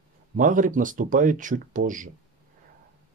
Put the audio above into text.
Магриб наступает чуть позже.